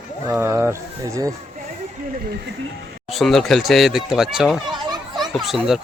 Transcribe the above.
আর এই যে সুন্দর খেলছে, দেখতে পাচ্ছ, খুব সুন্দর।